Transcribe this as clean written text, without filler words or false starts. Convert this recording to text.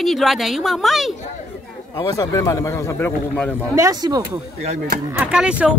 Ni dlo adan'y, manman. An vwè sé on bèl madanm, sé on bèl koko madanm. Mèsi bokou. An ka lésé'w.